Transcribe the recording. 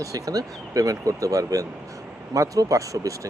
সেখানে পেমেন্ট করতে পারবেন মাত্র 520 টাকা।